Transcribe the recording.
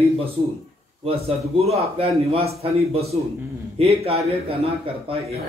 बसून व सद्गुरू आपल्या निवासस्थानी बसून हे कार्य त्यांना करता येत.